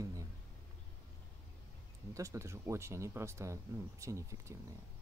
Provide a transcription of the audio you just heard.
Не то, что даже очень, они просто, ну, вообще неэффективные.